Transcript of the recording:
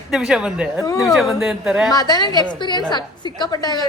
ನಿಮಿಷ ಬಂದೆ, 10 ನಿಮಿಷ ಬಂದೆ ಅಂತಾರೆ. ಮದನಿಗೆ ಎಕ್ಸ್ಪೀರಿಯನ್ಸ್ ಸಿಕ್ಕಾಪಟ್ಟೆ.